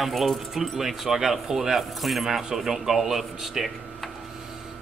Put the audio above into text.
Below the flute length, so I got to pull it out and clean them out so it don't gall up and stick.